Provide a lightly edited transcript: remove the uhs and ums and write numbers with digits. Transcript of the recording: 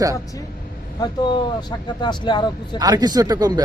চাচ্ছি, হয়তো সাক্ষাতে আসলে আরো কিছু আর কিছু একটা কমবে।